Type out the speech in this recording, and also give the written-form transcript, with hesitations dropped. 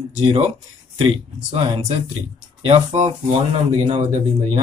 0 3. So answer 3. F of 1 நம்மளுக்கு என்ன வருது அப்படின்னு பார்த்தீங்கன்னா.